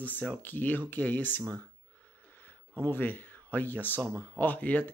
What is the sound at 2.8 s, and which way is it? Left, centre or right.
Speech, left.